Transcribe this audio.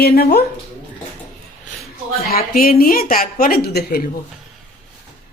নেব, ভাপিয়ে নিয়ে তারপরে দুধে ফেলবো।